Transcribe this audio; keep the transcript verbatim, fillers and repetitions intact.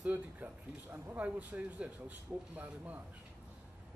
thirty countries, and what I will say is this, I'll open my remarks.